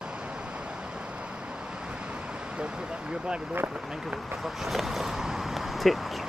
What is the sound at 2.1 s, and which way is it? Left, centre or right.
Vehicle, centre.